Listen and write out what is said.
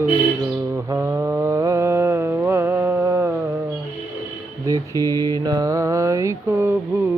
হাওয়া দেখি নাই কভু।